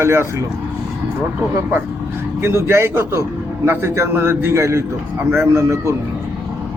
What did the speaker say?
আসছিল তো ব্যাপার, কিন্তু যাই করতো নাসির চেয়ারম্যানের জিগাই লইতো, আমরা এমন এমনি করবো।